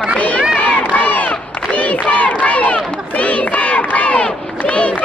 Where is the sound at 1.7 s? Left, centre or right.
Left.